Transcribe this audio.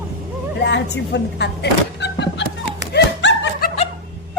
आर्ची पण खाते.